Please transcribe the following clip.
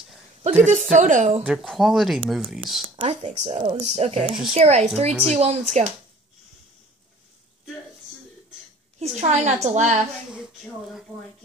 Look at this photo. They're quality movies. I think so. Okay, let's get ready. 3, 2, 1, let's go. That's it. He's trying not to laugh.